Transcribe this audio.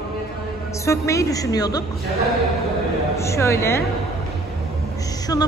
Sökmeyi düşünüyorduk. Şöyle. Şunu